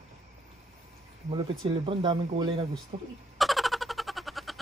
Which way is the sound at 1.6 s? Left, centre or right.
Right.